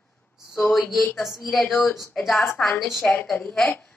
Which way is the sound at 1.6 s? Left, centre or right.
Left.